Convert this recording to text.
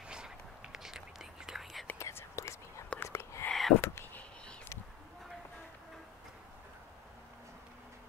He's coming, he's coming. I think it's him. Please be him, please be him, please.